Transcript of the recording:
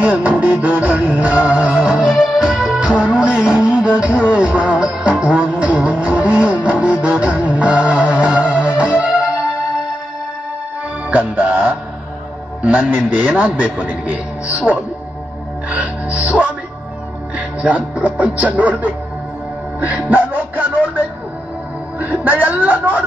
ನುಡಿದರಣ್ಣ, ಕರುಣೆಯಿಂದ ದೇವ ಒಂದು ನುಡಿಯ ನುಡಿದರಣ್ಣ. ಕಂದ, ನನ್ನಿಂದ ಏನಾಗ್ಬೇಕು ನಿನಗೆ? ಸ್ವಾಮಿ, ಸ್ವಾಮಿ, ನಾನ್ ಪ್ರಪಂಚ ನೋಡ್ಬೇಕು, ನಾ ಲೋಕ ನೋಡ್ಬೇಕು, ನಾ ಎಲ್ಲ.